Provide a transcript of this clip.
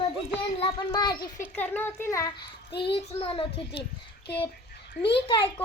ज्यांना पण माझी फिकर नव्हती ना, ती हीच म्हणत होती की मी काय.